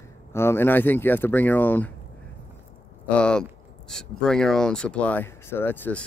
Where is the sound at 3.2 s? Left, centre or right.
Centre.